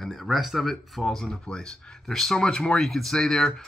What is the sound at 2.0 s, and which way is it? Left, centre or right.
Speech, centre.